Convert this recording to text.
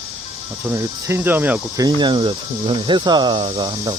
저는 체인점이었고 개인이 아니라 이거는 회사가 한다고.